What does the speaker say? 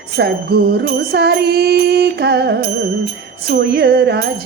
Sadguru Sarika सोयराज.